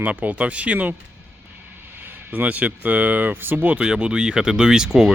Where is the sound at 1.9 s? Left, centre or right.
Right.